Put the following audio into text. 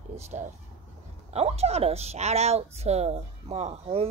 And stuff. I want y'all to shout out to my homie.